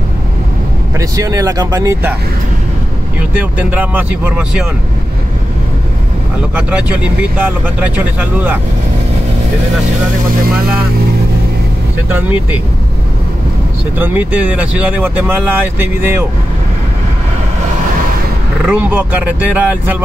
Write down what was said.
Presione la campanita y usted obtendrá más información. A los Catracho le invita, a los Catracho le saluda. Desde la ciudad de Guatemala se transmite. Se transmite desde la ciudad de Guatemala este video. Rumbo a carretera El Salvador.